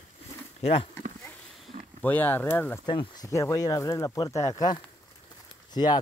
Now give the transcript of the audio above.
Mira, voy a arrearlas, si quieres voy a ir a abrir la puerta de acá. Sí, ya.